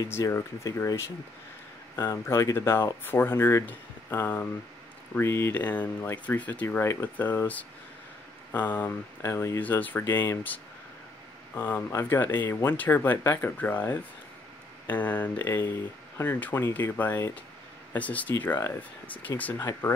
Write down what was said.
0 configuration. Probably get about 400 read and like 350 write with those. I only use those for games. I've got a 1 terabyte backup drive and a 120 gigabyte SSD drive. It's a Kingston HyperX.